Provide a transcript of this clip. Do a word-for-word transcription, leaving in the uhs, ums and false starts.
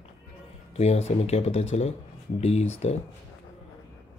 तो यहाँ से हमें क्या पता चला? D is the.